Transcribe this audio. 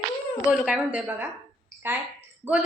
गोलू काय म्हणतोय बघा. काय गोलू?